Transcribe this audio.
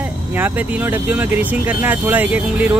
यहाँ पे तीनों डब्बियों में ग्रीसिंग करना है, थोड़ा एक एक उंगली रोज।